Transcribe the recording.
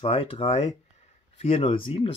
23407. Das